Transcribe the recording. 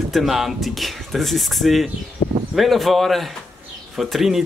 Der Montag, das war es. Velofahren von Trini.